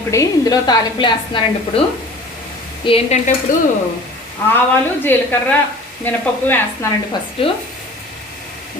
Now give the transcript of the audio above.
ఇప్పుడు ఇందులో తాలింపులు వేస్తున్నానండి. ఇప్పుడు ఏంటంటే ఇప్పుడు ఆవాలు, జీలకర్ర, మినపప్పు వేస్తున్నానండి ఫస్ట్.